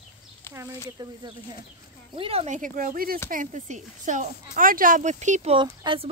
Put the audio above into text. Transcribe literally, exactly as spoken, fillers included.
Okay, I'm gonna get the weeds over here. We don't make it grow, we just plant the seed. So our job with people as well.